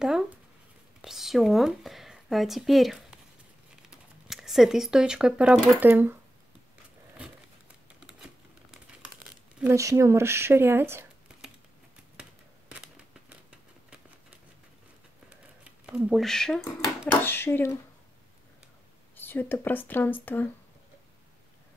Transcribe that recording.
Да, все. Теперь с этой стоечкой поработаем. Начнем расширять. Побольше расширим все это пространство.